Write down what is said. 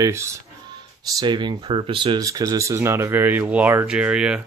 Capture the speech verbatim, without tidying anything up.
Space saving purposes, because this is not a very large area.